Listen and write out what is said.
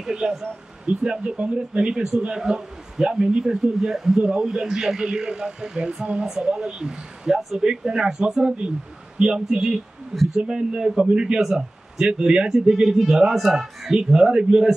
केल्ले आसा. दुसरे आमचे काँग्रेस मॅनिफेस्टो जो येतलो, ह्या मॅनिफेस्टो जे आमचो राहुल गांधी, आमचो leader, last time वेलसांव हांगा सभा जाल्ली, ह्या सभेक ताणें आश्वासनां दिल्ली की आमची जी फिशरमॅन कम्युनिटी आसा, जे दर्याचे देगेर जी घरां आसा, ही घरां रेग्युलरायज.